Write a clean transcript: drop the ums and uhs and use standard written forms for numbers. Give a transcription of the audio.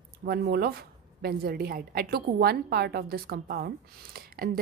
1 mole of benzaldehyde. I took one part of this compound and